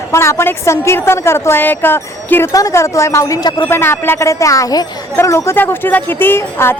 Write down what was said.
पण आपण एक संकीर्तन करतोय, एक कीर्तन करतोय, माऊलींच्या कृपेने आपल्याकडे ते आहे, तर लोक त्या गोष्टीचा किती.